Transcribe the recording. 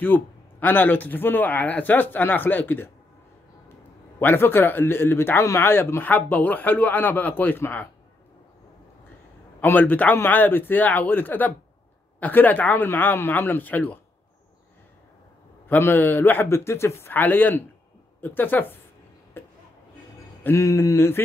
اليوتيوب أنا لو تشوفونه على أساس أنا أخلاقي كده. وعلى فكرة اللي بيتعامل معايا بمحبة وروح حلوة أنا ببقى كويس معاه. اما اللي بيتعامل معايا بصياعه وقلة أدب أكيد هتعامل معاه معاملة مش حلوة. فالواحد بيكتشف حاليا، اكتشف ان في.